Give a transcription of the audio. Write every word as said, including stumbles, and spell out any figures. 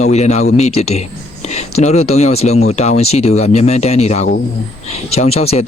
ဝေဒနာကိုမေ့ပစ်တယ်ကျွန်တော်တို့သုံးယောက်စလုံးကိုတာဝန်ရှိသူကမျက်မှန်တန်းနေတာကိုရောင်ခြောက်ဆယ်။